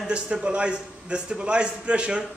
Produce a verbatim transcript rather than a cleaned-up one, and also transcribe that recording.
The stabilized, the stabilized pressure.